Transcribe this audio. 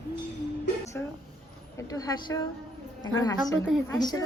একটু হাসো, এখন হাসছে না। হাসো।